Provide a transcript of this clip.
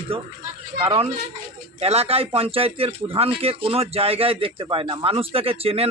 কারণ এলাকায় পঞ্চায়েতের প্রধানকে কোনো জায়গায় দেখতে পায় না, মানুষ তাকে চেনে।